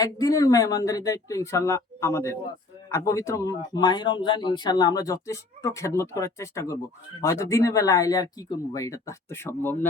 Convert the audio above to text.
একদিনের মেহমানদারির দায়িত্ব ইনশাল্লাহ আমাদের। আর পবিত্র মাহে রমজান ইনশাল্লাহ আমরা যথেষ্ট খেদমত করার চেষ্টা করব। হয়তো দিনের বেলা আইলে আর কি করবো ভাই, এটা তো আর তো সম্ভব না।